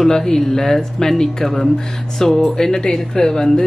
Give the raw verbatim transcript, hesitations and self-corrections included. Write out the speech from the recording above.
உலகு இல்லை, மன்னிக்கவும். ஸோ என்னட்ட இருக்கிறது வந்து.